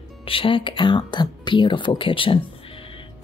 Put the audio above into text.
Check out the beautiful kitchen.